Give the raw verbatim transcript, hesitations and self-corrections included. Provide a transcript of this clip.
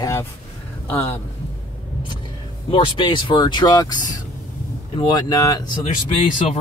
Have um, more space for trucks and whatnot. So there's space over.